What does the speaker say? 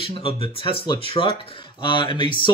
Of the Tesla truck, and they sold.